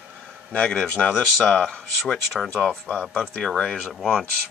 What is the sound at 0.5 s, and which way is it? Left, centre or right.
Speech, centre.